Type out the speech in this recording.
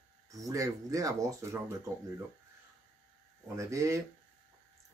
Vous voulez avoir ce genre de contenu-là. On avait